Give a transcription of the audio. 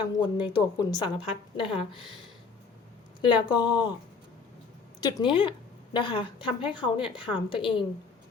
กังวลในตัวคุณสารพัดนะคะ แล้วก็ จุดเนี้ยนะคะทำให้เขาเนี่ยถามตัวเอง